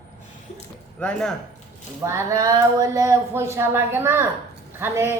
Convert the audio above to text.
যায় না। ভাড়া হইলে পয়সা লাগে না খালি।